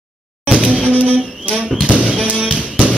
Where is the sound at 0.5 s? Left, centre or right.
Right.